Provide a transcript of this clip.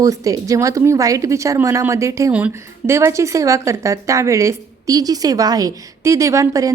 पोहोचते. जेव्हा तुम्ही वाईट विचार मनामध्ये ठेवून देवाची सेवा करतात त्यावेळेस ती जी सेवा आहे ती देवांपर्यंत.